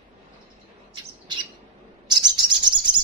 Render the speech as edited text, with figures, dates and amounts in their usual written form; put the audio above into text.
(no speech)